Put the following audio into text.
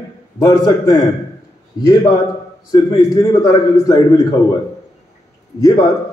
भर सकते हैं। ये बात सिर्फ मैं इसलिए नहीं बता रहा क्योंकि स्लाइड में लिखा हुआ है, ये बात।